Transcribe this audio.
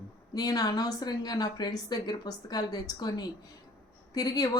నేను అనవసరంగా నా ఫ్రెండ్స్ దగ్గర పుస్తకాలు తెచ్చుకొని తిరిగి.